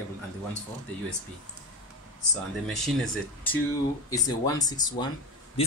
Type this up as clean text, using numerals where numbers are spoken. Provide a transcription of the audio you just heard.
And the ones for the USB. So, and the machine is a 161. This